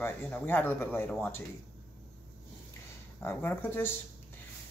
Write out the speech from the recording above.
But, you know, we had a little bit later on to eat. All right, we're going to put this.